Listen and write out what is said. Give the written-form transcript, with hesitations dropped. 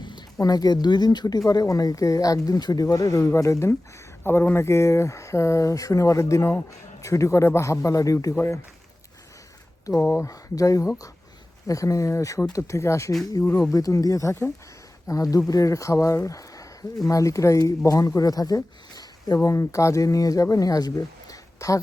অনেকে 2 দিন ছুটি করে, অনেকে একদিন ছুটি করে রবিবারের দিন, আবার অনেকে শনিবারের দিনও ছুটি করে বা হাফবেলা ডিউটি করে। তো যাই হোক, এখানে 70 থেকে 80 ইউরো বেতন দিয়ে থাকে। দুপুরের খাবার মালিকরাই বহন করে থাকে এবং কাজে নিয়ে যাবে, নিয়ে আসবে। থাকা।